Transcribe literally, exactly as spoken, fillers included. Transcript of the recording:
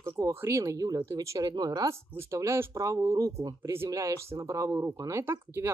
Какого хрена, Юля, ты в очередной раз выставляешь правую руку, приземляешься на правую руку? Она и так у тебя.